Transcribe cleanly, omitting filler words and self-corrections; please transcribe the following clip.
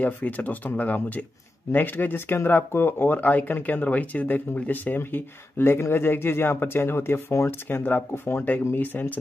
Feature दोस्तों लगा मुझे। नेक्स्ट गाइस जिसके अंदर आपको और आइकन के अंदर वही चीज़ देखने को मिलती है सेम ही, लेकिन गाइस एक चीज़ यहाँ पर चेंज होती है फॉन्ट्स के अंदर। आपको फॉन्ट एक मी सेंस।